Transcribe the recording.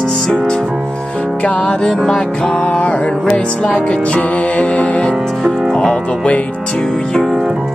Suit. Got in my car and raced like a jet all the way to you.